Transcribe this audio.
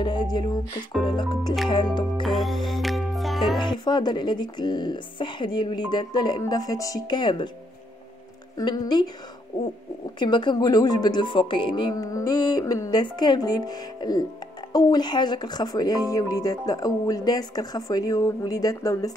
المناعة ديالهم كتكون على قد الحال. donc حفاظا على ديك الصحة ديال وليداتنا، لأن في هادشي كامل مني وكما كنقولوا وجبد الفوق، يعني مني من الناس كاملين، أول حاجة كنخافوا عليها هي وليداتنا، أول ناس كنخافوا عليهم وليداتنا والناس.